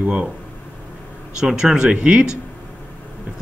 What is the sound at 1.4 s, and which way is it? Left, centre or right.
Speech, centre.